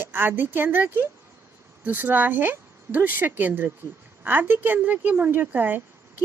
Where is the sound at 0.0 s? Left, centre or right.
Right.